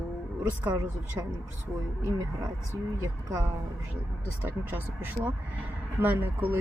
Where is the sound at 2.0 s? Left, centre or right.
Right.